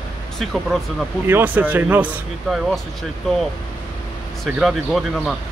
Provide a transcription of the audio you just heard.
Psihoprocena putnika i osjećaj nos. I taj osjećaj, to se gradi godinama.